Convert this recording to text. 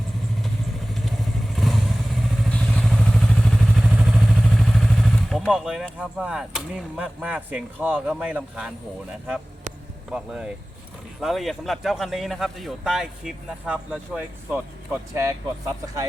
ผมบอกเลยนะครับว่านิ่มมากๆ เสียงท่อก็ไม่รำคาญหูนะครับ บอกเลย รายละเอียดสำหรับเจ้าคันนี้นะครับ จะอยู่ใต้คลิปนะครับ แล้วช่วยกดแชร์กด Subscribe.